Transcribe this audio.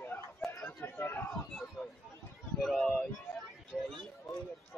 Noche estar encima de todo. Pero de ahí puede ver.